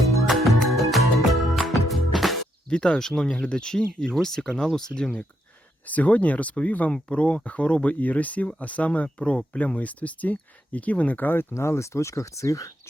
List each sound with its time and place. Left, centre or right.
0.3 s music: centre
2.6 s speech: centre
5.9 s speech: left
11.5 s speech: left